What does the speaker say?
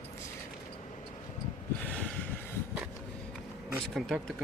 Вось кантакты.